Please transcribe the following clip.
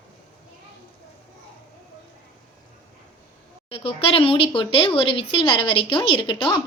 இப்போ குக்கரை மூடி போட்டு ஒரு விசில் வர வரைக்கும் இருக்கட்டும்.